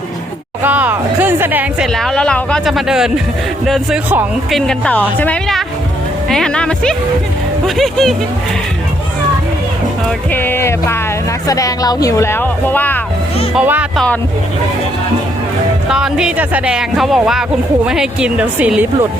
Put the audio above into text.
ก็ขึ้นแสดงเสร็จแล้วแล้วเราก็จะมาเดิน เดินซื้อของกินกันต่อใช่ไหมพี่ดา ให้หันหน้ามาสิ โอเคไปนักแสดงเราหิวแล้ว เพราะว่าตอนที่จะแสดงเขาบอกว่าคุณครูไม่ให้กินเดี๋ยวสีลิปหลุด